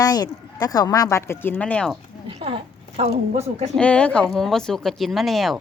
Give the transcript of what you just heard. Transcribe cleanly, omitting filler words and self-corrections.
แต่เข้ามาบัดก็กินมาแล้ว ข้าวหุงบ่สุกก็ เออข้าวหุงบ่สุกก็กินมาแล้ว